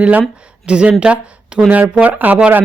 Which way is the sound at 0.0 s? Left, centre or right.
Right.